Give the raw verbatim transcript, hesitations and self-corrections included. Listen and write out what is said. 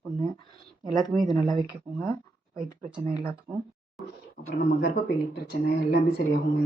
புண்ணு எல்லாத்துக்குமே இது நல்லாவே கேட்குங்க. வயிற்று பிரச்சனை எல்லாத்துக்கும். அப்புறம் நம்ம கர்ப்பப்பை பிரச்சனை எல்லாமே சரியாகுங்க.